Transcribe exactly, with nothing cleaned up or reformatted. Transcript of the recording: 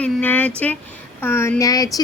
न्यायाचे न्यायाची.